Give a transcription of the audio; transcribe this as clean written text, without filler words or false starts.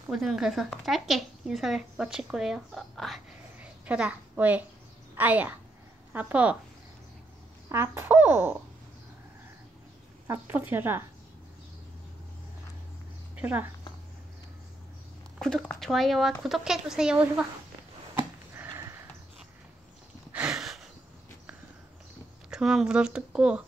오늘은 그래서 짧게 인사를 마칠 거예요. 별아, 뭐해? 아야, 아파. 아파. 아파, 별아. 별아. 구독, 좋아요와 구독해주세요. 해봐. 그만 물어뜯고.